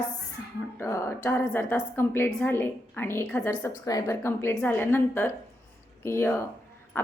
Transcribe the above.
4000 तास कंप्लीट झाले आणि 1000 सबस्क्रायबर कंप्लीट झाल्यानंतर की.